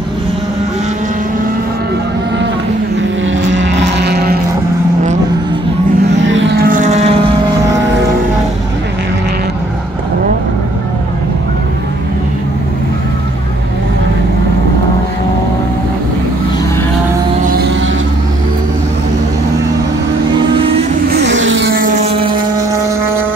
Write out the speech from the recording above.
(no speech)